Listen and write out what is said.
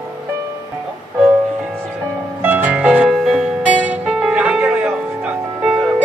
그냥 한 개로 해요, 일단.